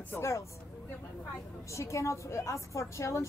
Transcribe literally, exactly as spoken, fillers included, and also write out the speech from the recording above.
Girls, she cannot uh, ask for challenge.